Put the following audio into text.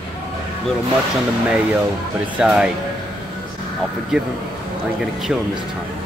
A little much on the mayo, but it's alright. I'll forgive him. I ain't gonna kill him this time.